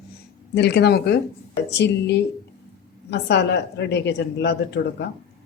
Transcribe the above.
ഇതിലേക്ക് നമുക്ക് ചില്ലി മസാല റെഡിയാക്കി വെച്ചിട്ടുണ്ടല്ലോ, അതിട്ട് കൊടുക്കാം.